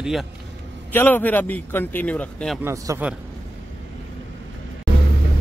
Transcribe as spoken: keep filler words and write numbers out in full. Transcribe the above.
दिया। चलो फिर अभी कंटिन्यू रखते हैं अपना सफ़र।